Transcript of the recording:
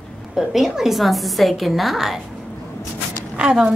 But Bentley's wants to say goodnight. I don't